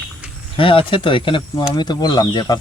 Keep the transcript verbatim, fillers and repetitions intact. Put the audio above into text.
হ্যাঁ, আছে তো এখানে, আমি তো বললাম যে।